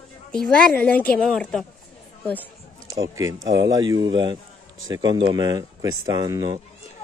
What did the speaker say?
Di guerra neanche morto. Così. Ok, allora la Juve, secondo me, quest'anno.